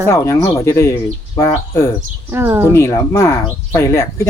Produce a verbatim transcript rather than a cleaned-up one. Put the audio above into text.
เศร้าหยังเฮาก็จะได้ว่า เออ เออ ผู้นี้ล่ะมาไฟแรกคือ